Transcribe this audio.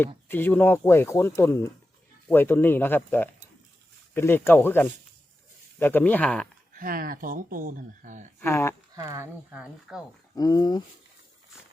ที่อยู่นอกล้วยโคนต้นกล้วยต้นนี้นะครับก็เป็นเลขเก้าคือกัน แล้วก็มีหา หาสองตัวนั่นหา หา หานี่หานี่เก้า อืม